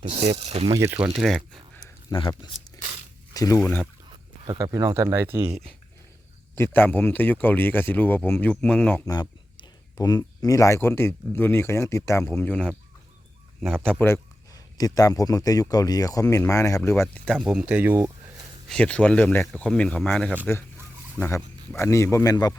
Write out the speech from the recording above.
ตั้งแต่ผมมาเฮ็ดสวนที่แรก นะครับ ที่รู้นะครับ แล้วก็พี่น้องท่านใดที่ ติดตามผมแต่อยู่เกาหลีก็สิรู้ว่าผมอยู่เมืองนอกนะครับ ผมมีหลายคนที่เดี๋ยวนี้ก็ยังติดตามผมอยู่นะครับ ถ้าผู้ใด ติดตามผมตั้งแต่อยู่เกาหลีก็คอมเมนต์มานะครับ หรือว่าติดตามผมตั้งแต่อยู่ เฮ็ดสวนเริ่มแรกก็คอมเมนต์เข้ามานะครับเด้อ นะครับ อันนี้บ่แม่นว่า